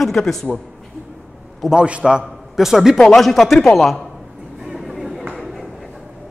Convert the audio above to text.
Do que a pessoa. O mal-estar. A pessoa é bipolar, a gente está tripolar.